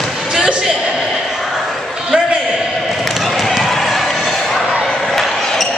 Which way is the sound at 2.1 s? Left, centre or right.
Centre.